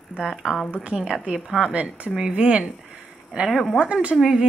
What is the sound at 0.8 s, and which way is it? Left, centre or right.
Speech, right.